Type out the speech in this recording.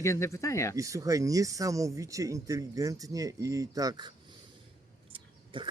Inteligentne pytania. I słuchaj, niesamowicie inteligentnie i tak.